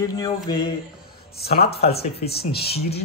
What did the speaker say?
Ve sanat felsefesinin şiirin.